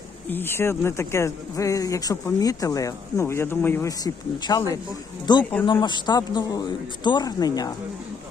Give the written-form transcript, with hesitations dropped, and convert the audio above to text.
І ще одне таке, ви якщо помітили, ну, я думаю, ви всі помічали, до повномасштабного вторгнення.